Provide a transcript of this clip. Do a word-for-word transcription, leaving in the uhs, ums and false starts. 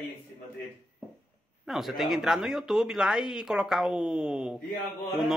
Em cima dele. Não, você tem que entrar no YouTube lá e colocar o, E agora? O nome.